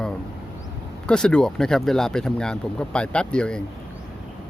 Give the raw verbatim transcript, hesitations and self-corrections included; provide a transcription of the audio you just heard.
ก็สะดวกนะครับ เวลาไปทำงานผมก็ไปแป๊บเดียวเอง